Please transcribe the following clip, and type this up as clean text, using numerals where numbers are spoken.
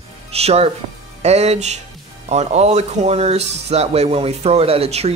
Sharp edge on all the corners, so that way when we throw it at a tree,